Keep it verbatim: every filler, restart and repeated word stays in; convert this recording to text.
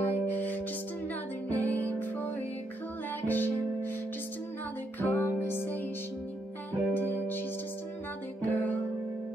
Just another name for your collection, just another conversation you ended. She's just another girl.